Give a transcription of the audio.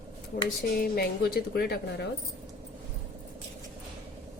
थोडेसे मँगोचे तुकडे टाकणार आहोत.